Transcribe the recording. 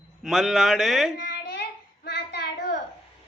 ಮಲ್ನಾಡೆ. ನಾಡೆ ಮಾತಾಡು.